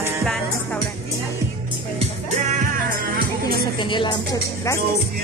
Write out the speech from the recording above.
Plan Restaurante. Aquí nos atendió la muchacha. Gracias.